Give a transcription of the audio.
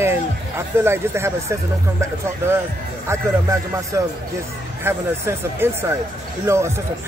And I feel like just to have a sense of them coming back to talk to us, I could imagine myself just having a sense of insight, you know, a sense of